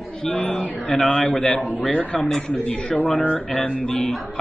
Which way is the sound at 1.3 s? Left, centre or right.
Left.